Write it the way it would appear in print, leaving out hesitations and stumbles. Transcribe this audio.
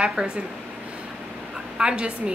Person. I'm just me.